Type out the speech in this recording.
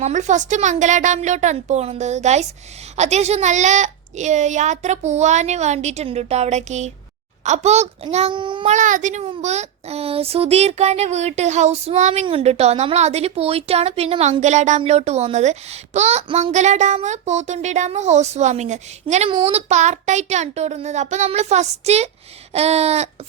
നമ്മൾ ഫസ്റ്റ് മംഗല ഡാമിലോട്ടാണ് പോകുന്നത് ഗൈസ്. അത്യാവശ്യം നല്ല യാത്ര പോവാൻ വേണ്ടിയിട്ടുണ്ട് കേട്ടോ അവിടേക്ക്. അപ്പോൾ ഞങ്ങൾ അതിനു മുമ്പ് സുധീർ ഖാന്റെ വീട്ട് ഹൗസ് വാമിങ് ഉണ്ട് കേട്ടോ. നമ്മൾ അതിൽ പോയിട്ടാണ് പിന്നെ മംഗല ഡാമിലോട്ട് പോകുന്നത്. ഇപ്പോൾ Mangala dam, Pothundi dam, house warming, ഇങ്ങനെ 3 പാർട്ടായിട്ടാണ് കേട്ടോ ഇടുന്നത്. അപ്പോൾ നമ്മൾ ഫസ്റ്റ്